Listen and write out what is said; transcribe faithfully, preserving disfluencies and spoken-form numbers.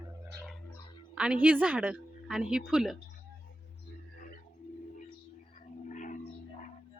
आणि ही झाडं आणि ही फुलं.